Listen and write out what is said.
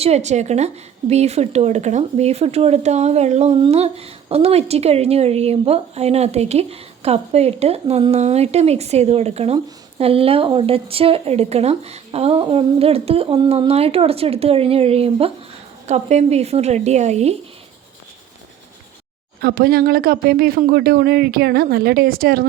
വെച്ചേക്കണ beef ഇട്ട് കൊടുക്കണം. Beef ഇട്ട് കൊടുത്ത് ആ വെള്ളം ഒന്ന് വറ്റി കഴിഞ്ഞ് കഴിയുമ്പോൾ അതിനകത്തേക്ക് കപ്പയിട്ട് നന്നായിട്ട് മിക്സ് ചെയ്ത് കൊടുക്കണം. നല്ല ഉടച്ച് എടുക്കണം. ആ ഇതെടുത്ത് നന്നായിട്ട് ഉടച്ചെടുത്ത് കഴിഞ്ഞ് കഴിയുമ്പോൾ കപ്പയും ബീഫും റെഡിയായി. അപ്പോൾ ഞങ്ങൾ കപ്പയും ബീഫും കൂട്ടി ഊണ് കഴിക്കുകയാണ്. നല്ല ടേസ്റ്റായിരുന്നു.